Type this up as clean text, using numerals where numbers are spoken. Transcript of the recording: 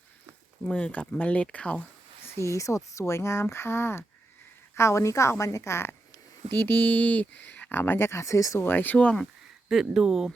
มือกับเมล็ดเขาสีสดสวยงามค่ะ ค่ะวันนี้ก็เอาบรรยากาศ ดีๆเอาบรรยากาศสวยๆช่วงฤดู